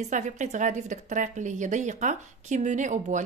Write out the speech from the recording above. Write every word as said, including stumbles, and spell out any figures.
صافي بقيت غادي في داك الطريق اللي هي ضيقه، qui menait au bois.